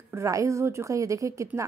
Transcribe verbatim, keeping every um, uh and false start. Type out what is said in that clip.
Rise हो चुका है। ये देखिए कितना।